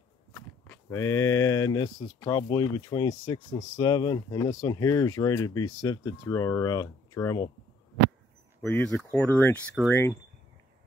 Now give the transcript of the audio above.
And this is probably between 6 and 7. And this one here is ready to be sifted through our Dremel. We use a 1/4 inch screen.